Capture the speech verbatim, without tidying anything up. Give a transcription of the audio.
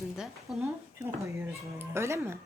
Şimdi. Bunu tüm koyuyoruz böyle. Öyle mi?